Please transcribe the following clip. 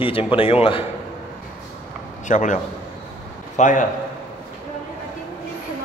已经不能用了，下不了。Fire。